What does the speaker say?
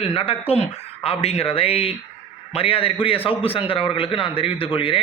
நடக்கும் அப்படிங்கிறதை மரியாதைக்குரிய சவுக்கு சங்கர் அவர்களுக்கு நான் தெரிவித்துக் கொள்கிறேன்.